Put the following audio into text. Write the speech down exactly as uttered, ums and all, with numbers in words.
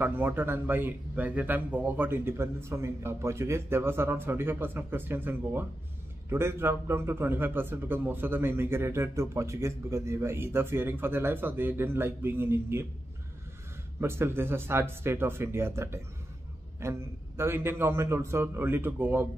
Converted, and by, by the time Goa got independence from uh, Portuguese, there was around seventy-five percent of Christians in Goa. Today it's dropped down to twenty-five percent because most of them immigrated to Portuguese because they were either fearing for their lives or they didn't like being in India. But still, there's a sad state of India at that time. And the Indian government also only to Goa.